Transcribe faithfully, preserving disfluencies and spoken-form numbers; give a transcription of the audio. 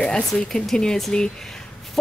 As we continuously.